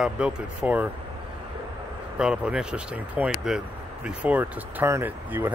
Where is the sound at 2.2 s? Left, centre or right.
Centre.